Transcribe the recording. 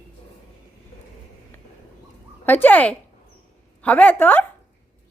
হয়েছে? হবে তোর?